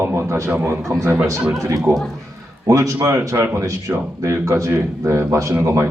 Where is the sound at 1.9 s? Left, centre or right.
Right.